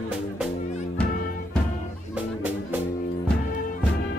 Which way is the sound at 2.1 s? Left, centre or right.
Centre.